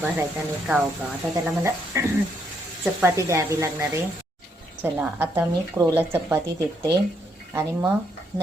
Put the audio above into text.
भरायचा आणि काव काव. आता त्याला मला चपाती द्यावी लागणार आहे. चला, आता मी क्रोला चपाती देते आणि मग.